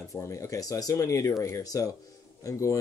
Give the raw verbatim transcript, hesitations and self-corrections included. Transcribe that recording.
For me. Okay, so I assume I need to do it right here. So I'm going.